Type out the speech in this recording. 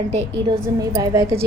అంటే ఈరోజు మీ వైవాహిక.